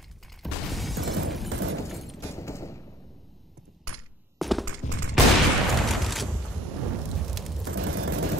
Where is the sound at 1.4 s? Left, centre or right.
Right.